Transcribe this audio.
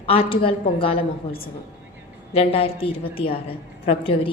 Attukal Pongala Mahotsavam 2026 February.